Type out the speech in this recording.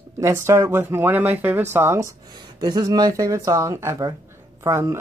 Let's start with one of my favorite songs. This is my favorite song ever from